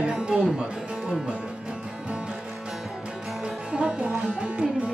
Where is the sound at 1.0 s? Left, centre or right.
Centre.